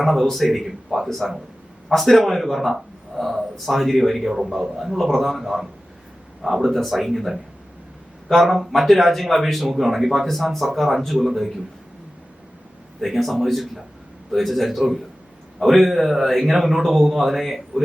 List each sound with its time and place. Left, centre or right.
0.0 s a man's voice: centre
13.0 s a man's voice: centre